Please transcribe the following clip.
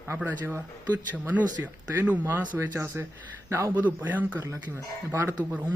આપણા જેવા તુચ્છ મનુષ્ય, તો એનું માંસ વેચાશે ને આવું બધું ભયંકર લખ્યું. ભારત ઉપર.